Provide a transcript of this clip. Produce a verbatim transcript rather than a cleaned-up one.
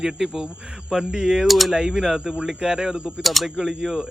ഞെട്ടിപ്പോവും. പണ്ട് ഏതോ ഒരു ലൈവിനകത്ത് പുള്ളിക്കാരെ ഒന്ന് തുപ്പി തന്തയ്ക്ക് വിളിക്കുകയോ.